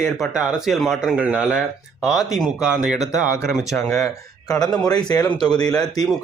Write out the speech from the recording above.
ஏற்பட்ட அரசியல் மாற்றங்கள்னால அதிமுக அந்த இடத்தை ஆக்கிரமிச்சாங்க. கடந்த முறை சேலம் தொகுதியில் திமுக.